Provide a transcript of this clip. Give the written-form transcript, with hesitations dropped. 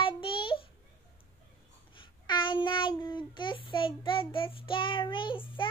And I you just said but the scary.